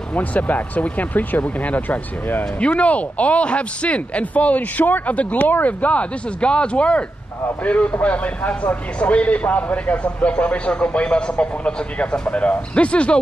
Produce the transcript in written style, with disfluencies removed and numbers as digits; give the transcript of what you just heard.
One step back. So we can't preach here, but we can hand out tracts here. You know, all have sinned and fallen short of the glory of God. This is God's word. प्रियहरू, तपाईँहरूलाई थाहा छ कि सबैले पाप गरेका छन् र परमेश्वरको महिमासम्म पुग्न चुकेका छन् भनेर। This is the